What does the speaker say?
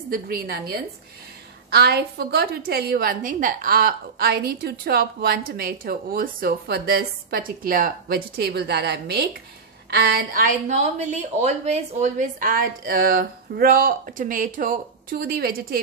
The green onions. I forgot to tell you one thing, that I need to chop one tomato also for this particular vegetable that I make. And I normally always, always add raw tomato to the vegetable.